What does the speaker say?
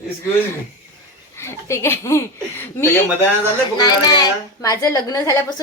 Excuse me. ठीक आहे, मी मतदान झालं? नाही, माझं लग्न झाल्यापासून.